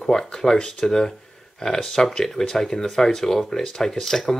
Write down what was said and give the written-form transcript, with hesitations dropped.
Quite close to the subject we're taking the photo of, but let's take a second.